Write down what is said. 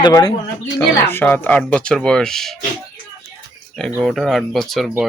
পারি 7-8 বছর বয়স এই গরুটার, 8 বছর বয়স।